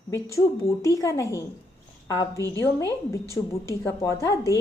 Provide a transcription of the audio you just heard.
बिच्छू बूटी का नहीं। आप वीडियो में बिच्छू बूटी का पौधा देख।